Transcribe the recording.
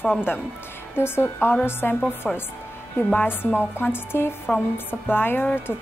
From them. You should order sample first. You buy small quantity from supplier to.